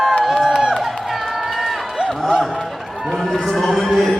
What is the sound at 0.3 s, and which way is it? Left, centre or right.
Crowd, centre.